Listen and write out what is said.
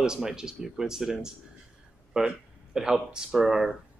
This might just be a coincidence, but it helped spur our